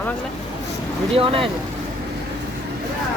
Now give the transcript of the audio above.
আমাকে ভিডিও বানায়।